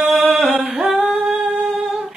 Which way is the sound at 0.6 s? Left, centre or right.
Right.